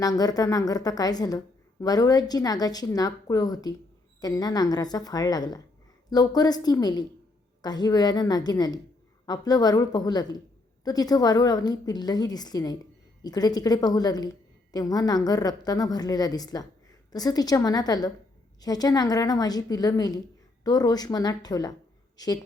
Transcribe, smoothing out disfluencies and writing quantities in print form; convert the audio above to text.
नांगरता नांगरता काय झालं, वारुळात जी नागाची नागकुळं होती त्यांना नांगराचा फाळ लागला. लवकरच ती मेली. काही वेळानं नागिन आली. आपलं वारूळ पाहू लागली तर तिथं वारूळ आणि पिल्लंही दिसली नाहीत. इकडे तिकडे पाहू लागली तेव्हा नांगर रक्तानं भरलेला दिसला. तसं तिच्या मनात आलं, ह्याच्या नांगरानं माझी पिलं मेली. तो रोष मनात ठेवला. शेत.